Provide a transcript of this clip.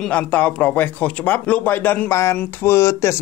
អន្តោប្រវេសន៍ខុសច្បាប់ លោក Biden បានធ្វើទស្ស